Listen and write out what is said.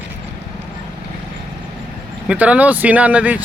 मित्रांनो, सीना नदी.